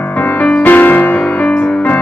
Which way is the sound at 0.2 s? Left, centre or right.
Left.